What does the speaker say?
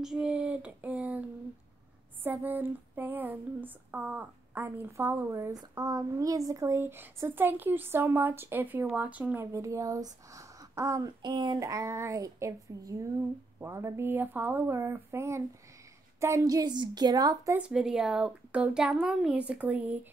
107 fans, followers on Musical.ly. So thank you so much if you're watching my videos. And if you want to be a follower or fan, then just get off this video, go download Musical.ly.